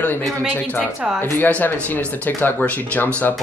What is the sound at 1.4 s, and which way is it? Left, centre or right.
Speech, left.